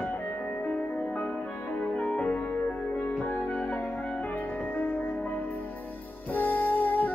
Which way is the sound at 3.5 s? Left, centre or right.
Left.